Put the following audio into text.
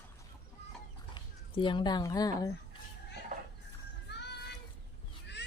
เสียงดังขนาดเลย